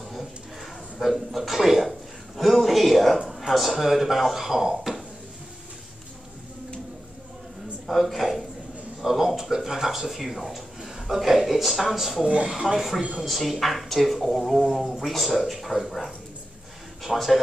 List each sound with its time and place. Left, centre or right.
1.0 s speech: centre
1.5 s a sound: centre
3.3 s speech: centre
8.0 s speech: centre
17.0 s a man's voice: centre